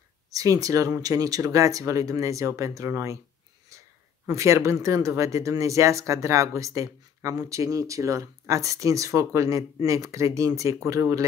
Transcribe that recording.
Sfinților mucenici, rugați-vă lui Dumnezeu pentru noi. Înfierbântându-vă de dumnezeiasca dragoste a mucenicilor, ați stins focul necredinței cu râurile.